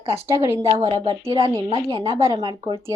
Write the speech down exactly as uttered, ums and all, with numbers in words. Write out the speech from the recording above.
ಕಷ್ಟಗಳಿಂದ ಹೊರಬರ್ತೀರಾ, ನೆಮ್ಮದಿಯನ್ನು ಬರಮಾಡ್ಕೊಳ್ತೀರಾ.